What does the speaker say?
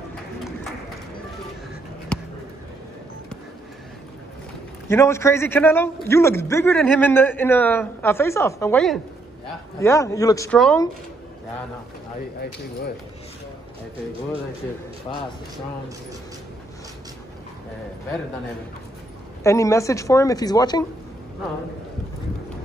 You know what's crazy, Canelo? You look bigger than him in a face-off and weigh-in. Yeah. Yeah, you look strong. Yeah, no, I feel good. I feel good. I feel fast, strong, better than ever. Any message for him if he's watching? No.